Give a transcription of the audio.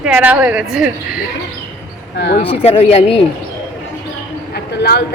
টেরা হয়ে গেছে। বলছি তেরোই আমি। একটা লাল।